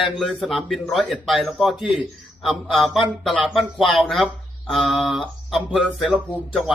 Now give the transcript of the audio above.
งเลยสนามบิน101ไปแล้วก็ที่ บ้านตลาดบ้านควาวนะครับ อำเภอเสลภูมิจังหวัด